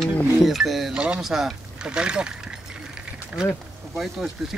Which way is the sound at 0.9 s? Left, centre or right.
Centre.